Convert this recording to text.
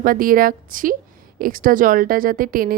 দিয়ে রাখছি, এক্সট্রা জলটা যাতে টেনে।